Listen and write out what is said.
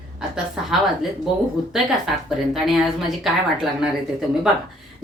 आता 6 वाजलेत, बघू होतंय का 7पर्यंत. आणि आज माझी काय वाट लागणार आहे ते तुम्ही बघा.